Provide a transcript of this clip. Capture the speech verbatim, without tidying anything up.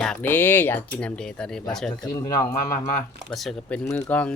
อยากเด้อยากกินน้ำเด้ตอนนี้บาเชิด กินพี่น้องมามามา บาเชิดก็เป็นมือกล้อง.